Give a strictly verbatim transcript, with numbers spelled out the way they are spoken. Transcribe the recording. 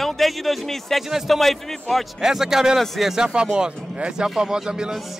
Então, desde dois mil e sete nós estamos aí firme e forte. Essa que é a melancia, essa é a famosa. Essa é a famosa melancia.